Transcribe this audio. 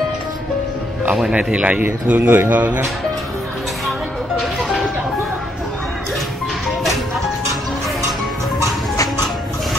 Ở ngoài này thì lại thưa người hơn á.